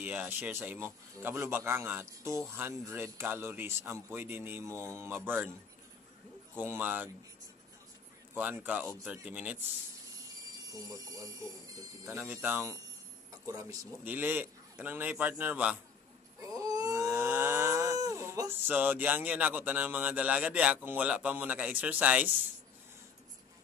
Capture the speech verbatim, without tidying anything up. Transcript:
I-share sa imo. Kabalo ba ka nga two hundred calories ang pwede nimong ma-burn kung mag kuan ka og thirty minutes? Kung magkuan ko og thirty minutes. Kanang bitang Ako ra mismo? Dili, kanang nay partner ba? Oh, Ah. Ba? So gihangyo na ako tanang mga dalaga diha kung wala pa mo naka-exercise.